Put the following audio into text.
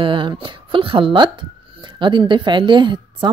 في الخلاط. غادي نضيف عليه.